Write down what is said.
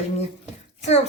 Це.